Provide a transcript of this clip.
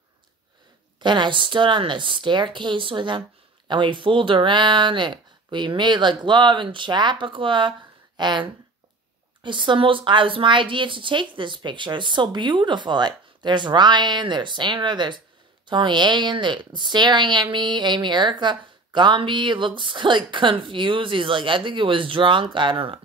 Then I stood on the staircase with him, and we fooled around, and we made like love in Chappaqua, and it's the most, I was my idea to take this picture. It's so beautiful. Like, there's Ryan, there's Sandra, there's Tony Hagen, they're staring at me, Amy Erica, Gumby looks like confused. He's like, I think he was drunk. I don't know.